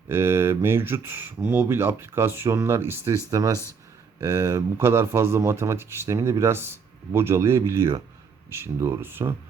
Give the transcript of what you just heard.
Mevcut mobil aplikasyonlar ister istemez bu kadar fazla matematik işlemini biraz bocalayabiliyor işin doğrusu.